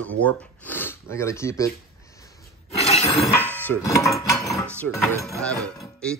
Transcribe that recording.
Warp. I gotta keep it certain width. I have an 1/8.